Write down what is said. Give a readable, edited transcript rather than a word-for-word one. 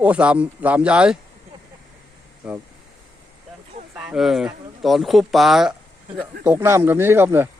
โอ้ สามยาย ครับ ตอนคุบปลา ตกน้ำก็มีครับเนี่ย